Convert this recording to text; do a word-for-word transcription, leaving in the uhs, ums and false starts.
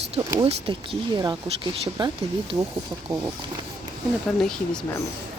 Ось такі ракушки, якщо брати від двох упаковок. Ми, напевно, їх і візьмемо.